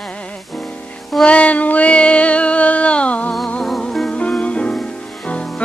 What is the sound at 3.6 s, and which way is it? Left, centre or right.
Music, centre.